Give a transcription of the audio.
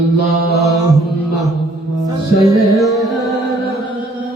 আল্লাহুম্মা সাল্লি।